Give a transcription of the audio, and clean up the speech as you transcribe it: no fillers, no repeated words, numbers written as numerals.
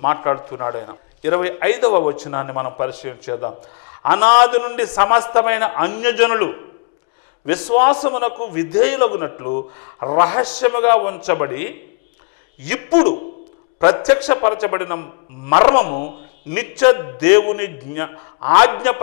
మాట్లాడుతున్నాడు ఆయన. 25వ వచనాన్ని మనం పరిశీలన చేద్దాం. అనాది నుండి సమస్తమైన అన్యజనులు విశ్వాసమునకు విధేయులగునట్లు రహస్యముగా ఉంచబడి ఇప్పుడు ప్రత్యక్షపరచబడిన మర్మము నిత్య దేవుని ఆజ్ఞ.